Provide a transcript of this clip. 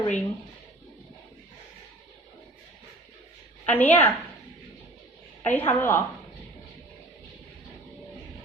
Ring อันนี้อ่ะ อันนี้ทำแล้วเหรอ?